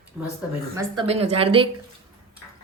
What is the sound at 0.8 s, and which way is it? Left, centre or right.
Speech, centre.